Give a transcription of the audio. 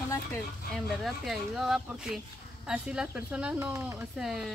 Que en verdad te ayudó, ¿va? Porque así las personas no se